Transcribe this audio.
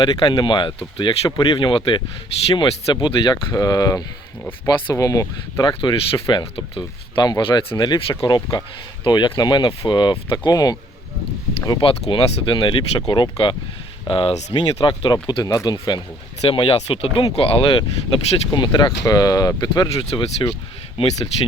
Нарікань немає. Тобто, якщо порівнювати з чимось, це буде як в пасовому тракторі Шифенг. Тобто там вважається найліпша коробка, то, як на мене, в такому випадку у нас іде найліпша коробка з міні-трактора буде на Донфенгу. Це моя сута думка, але напишіть в коментарях, підтверджуєте ви цю мисль чи